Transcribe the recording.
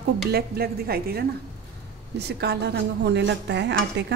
आपको black black दिखाई देगा ना, जैसे काला रंग होने लगता है आटे का।